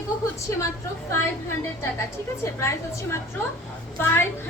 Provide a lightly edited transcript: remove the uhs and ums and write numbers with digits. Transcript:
হচ্ছে মাত্র 500 টাকা, ঠিক আছে? প্রাইস হচ্ছে মাত্র 5।